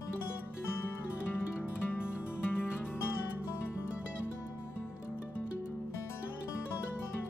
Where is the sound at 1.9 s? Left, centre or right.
Left.